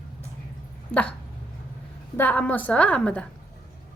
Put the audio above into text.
దా దా, అమ్మ వస్తావా? అమ్మ దా.